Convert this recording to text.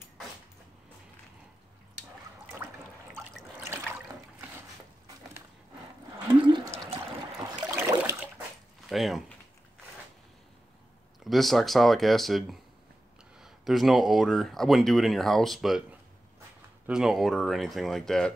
Bam. This oxalic acid, there's no odor. I wouldn't do it in your house, but there's no odor or anything like that.